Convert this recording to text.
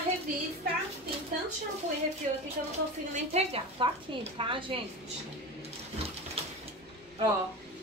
Revista, tem tanto shampoo e refil aqui que eu não consigo nem pegar. Tô aqui, tá, gente? Ó.